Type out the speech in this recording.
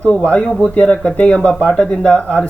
ವಾಯುಭೂತಿಯರ ಕತೆ ಎಂಬ ಪಾಠದಿಂದ.